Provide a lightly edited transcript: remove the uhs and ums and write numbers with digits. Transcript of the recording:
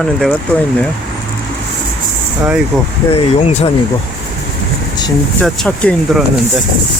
하는 데가 또 있네요. 아이고, 예, 용산이고 진짜 찾기 힘들었는데.